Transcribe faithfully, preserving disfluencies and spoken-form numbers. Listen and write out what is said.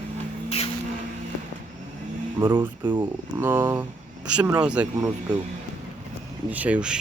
Mróz był, no, przymrozek mróz był. Dzisiaj już.